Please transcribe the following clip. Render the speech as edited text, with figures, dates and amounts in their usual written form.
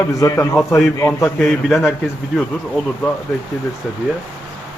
Abi zaten Hatay'ı, Antakya'yı bilen herkes biliyordur. Olur da denk gelirse diye.